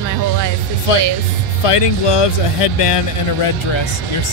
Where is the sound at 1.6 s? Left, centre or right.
Left.